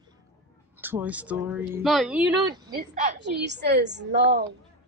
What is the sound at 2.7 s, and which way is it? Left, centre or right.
A woman's voice, right.